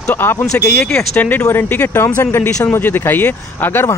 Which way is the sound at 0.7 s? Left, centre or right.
Centre.